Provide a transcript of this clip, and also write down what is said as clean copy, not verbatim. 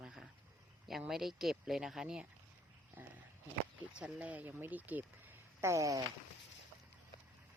นะคะ ยังไม่ได้เก็บเลยนะคะ เนี่ย พริกชั้นแรกยังไม่ได้เก็บ แต่